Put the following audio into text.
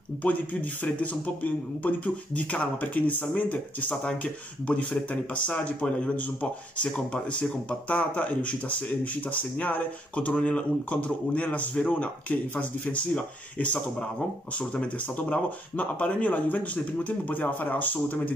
Un po' di più di freddezza, un po' di più di calma, perché inizialmente c'è stata anche un po' di fretta nei passaggi, poi la Juventus un po' si è compattata, è riuscita a segnare contro un Hellas Verona che in fase difensiva è stato bravo, assolutamente è stato bravo, ma a parer mio la Juventus nel primo tempo poteva fare assolutamente